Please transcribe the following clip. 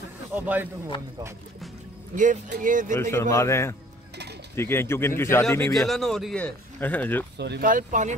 ओ भाई तुम वो निकाल। ये शर्मा रहे हैं, ठीक है, क्योंकि इनकी शादी नहीं हुई है। जलन हो रही है। कल पानी।